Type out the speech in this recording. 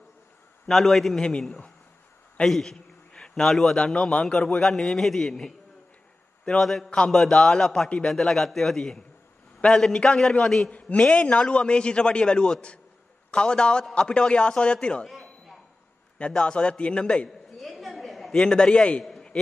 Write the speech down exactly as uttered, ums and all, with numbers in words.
නළුවා ඉතින් මෙහෙම ඉන්නවා. ඇයි? නළුවා දන්නවා මං කරපු එකක් නෙමෙයි මෙහෙ තියෙන්නේ. තේරෙනවද? කඹ දාලා පටි බැඳලා ගත්ත ඒවා තියෙන්නේ. පැහැදිලිද? නිකන් ඉඳන් පින්වත්නි මේ නළුවා මේ චිත්‍රපටිය බැලුවොත් කවදාවත් අපිට වගේ ආස්වාදයක් තියෙනවද? නැද්ද? ආස්වාදයක් තියෙන්නම් බැයිද? තියෙන්න බැරි ඇයි?